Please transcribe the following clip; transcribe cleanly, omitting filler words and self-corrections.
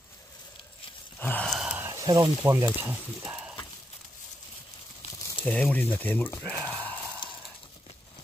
아, 새로운 구황자를 찾았습니다. 대물입니다, 대물.